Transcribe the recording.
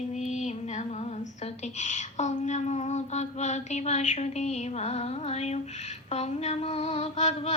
নমস্তুতে। ওম নমো ভগবতে বাসুদেবায়। ওম নমো।